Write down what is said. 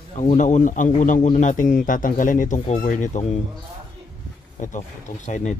Ang unang-una nating tatanggalin itong cover nitong itong side na ito.